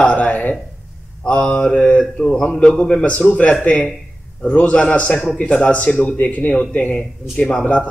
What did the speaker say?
आ रहा है और तो हम लोगों में मसरूफ़ रहते हैं। रोज़ाना सैकड़ों की तादाद से लोग देखने होते हैं, उनके मामलात।